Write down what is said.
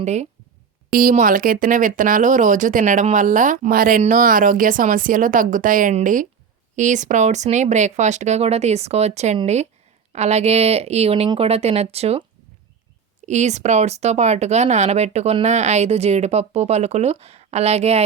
ఈ మొలకెత్తిన విత్తనాలు రోజు తినడం వల్ల మరెన్నో ఆరోగ్య సమస్యలు తగ్గుతాయండి. ఈ స్ప్రౌట్స్ని బ్రేక్ఫాస్ట్గా కూడా తీసుకోవచ్చండి. అలాగే ఈవినింగ్ కూడా తినచ్చు. ఈ స్ప్రౌట్స్తో పాటుగా నానబెట్టుకున్న 5 జీడిపప్పు పలుకులు, అలాగే.